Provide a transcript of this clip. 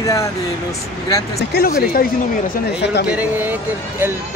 De los migrantes. ¿Qué es lo que le está diciendo Migraciones exactamente? Ellos lo quieren es que el